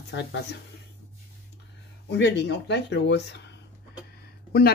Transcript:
Zeit was. Und wir legen auch gleich los. 100